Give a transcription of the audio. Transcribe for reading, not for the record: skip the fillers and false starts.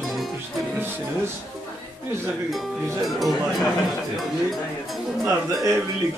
Yetiştirmişsiniz. Biz de bir güzel oğlan yetiştirdik. Bunlar da evlilik.